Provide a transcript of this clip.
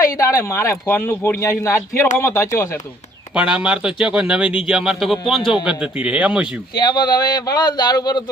એ દાડે મારે ફોન નું ફોડી નાખ્યું ને આજ ફેર હોમાં ધચ્યો છે તું. પણ અમાર તો ચે કોઈ નવે ની ગયા, અમાર તો કોઈ 500 વખત જતી રહે એમાં શું? ત્યાં હવે બળા દારૂ બરું.